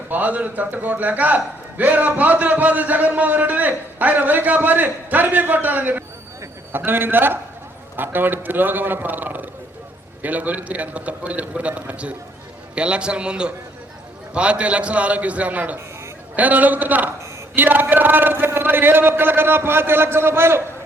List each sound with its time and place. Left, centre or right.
0.1 s a man's voice: right